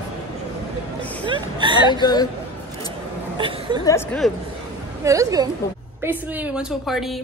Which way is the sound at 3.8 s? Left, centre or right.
Centre.